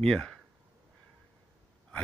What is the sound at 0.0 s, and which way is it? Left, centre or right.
Speech, centre.